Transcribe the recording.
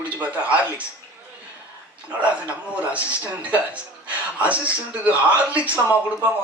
குடிச்சு பார்த்தா ஹார்லிக்ஸ். என்னடா அது, நம்ம ஒரு அசிஸ்டண்ட்டுக்கு ஹார்லிக்ஸ் நம்ம கொடுப்பாங்க.